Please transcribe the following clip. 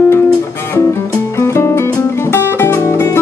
(no speech)